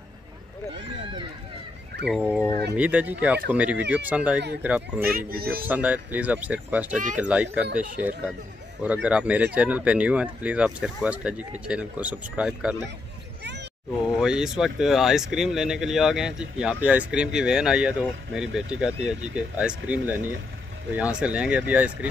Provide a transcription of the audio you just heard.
तो उम्मीद है जी कि आपको मेरी वीडियो पसंद आएगी। अगर आपको मेरी वीडियो पसंद आए तो प्लीज़ आपसे रिक्वेस्ट है जी कि लाइक कर दें, शेयर कर दें, और अगर आप मेरे चैनल पे न्यू हैं तो प्लीज़ आपसे रिक्वेस्ट है जी कि चैनल को सब्सक्राइब कर लें। तो इस वक्त आइसक्रीम लेने के लिए आ गए हैं जी। यहाँ पे आइसक्रीम की when I है, तो मेरी बेटी कहती है जी कि आइसक्रीम लेनी है, तो यहाँ से लेंगे अभी आइसक्रीम।